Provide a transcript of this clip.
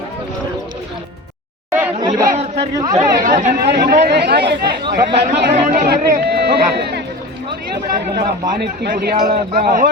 ಬಾನೆತ್ತಿ ಗುಡಿಯಾಳದ.